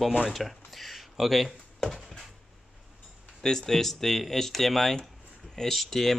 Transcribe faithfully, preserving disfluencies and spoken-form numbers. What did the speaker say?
Monitor. Okay, this is the H D M I H D M.